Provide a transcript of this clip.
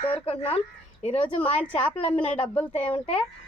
కోరుకుంటున్నాం. ఈరోజు మా ఆయన చేపలు అమ్మిన డబ్బులతో ఏమంటే